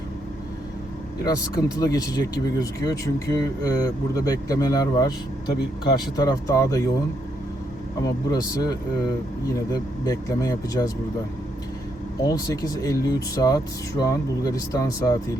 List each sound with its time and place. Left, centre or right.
1.2 s speech: centre
5.5 s speech: left
6.1 s speech: centre
8.3 s speech: centre
10.1 s speech: centre
12.2 s speech: centre